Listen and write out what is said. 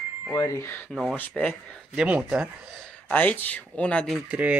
Ori 19 de mută. Aici una dintre